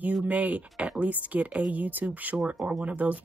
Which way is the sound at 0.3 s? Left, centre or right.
Right.